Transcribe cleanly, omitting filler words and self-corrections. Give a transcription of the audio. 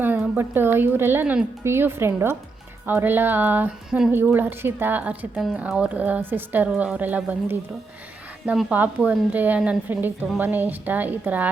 But ಇವರೆಲ್ಲ ನನ್ನ PU friend. ಅವರೆಲ್ಲ ನನ್ನ ಇವಳು ಹರ್ಷಿತನ್ ಅವ್ರ ಸಿಸ್ಟರು ಅವರೆಲ್ಲ ಬಂದಿದ್ದರು. ನಮ್ಮ ಪಾಪು ಅಂದರೆ ನನ್ನ ಫ್ರೆಂಡಿಗೆ ತುಂಬಾ ಇಷ್ಟ ಈ ಥರ.